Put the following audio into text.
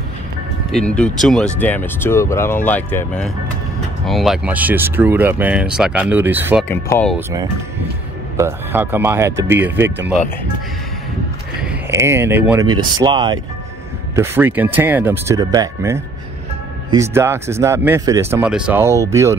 Didn't do too much damage to it, but I don't like that, man. I don't like my shit screwed up, man. It's like I knew these fucking poles, man. But how come I had to be a victim of it? And they wanted me to slide the freaking tandems to the back, man. These docks is not meant for this. Talking about this old building.